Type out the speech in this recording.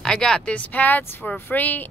I got these pads for free.